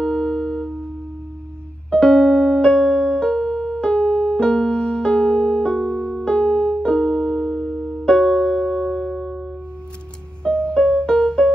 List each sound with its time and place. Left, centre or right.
0.0 s music: centre
1.9 s music: centre
6.2 s piano: centre
8.0 s music: centre
9.1 s music: centre
10.7 s music: centre